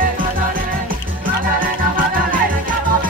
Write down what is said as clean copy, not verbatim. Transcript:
Maddalena, Maddalena.